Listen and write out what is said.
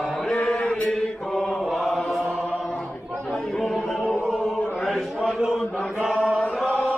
Herrikoa, gu euskaldunak gara.